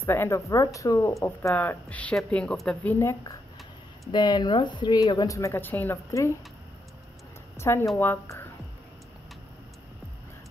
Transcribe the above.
The end of row 2 of the shaping of the V-neck. Then row 3, you're going to make a chain of 3, turn your work.